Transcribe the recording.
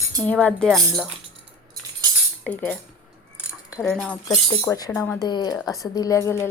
मी हे वाद्य आणलं, ठीक आहे, कारण प्रत्येक वचनामध्ये असं दिल्या गेलेलं.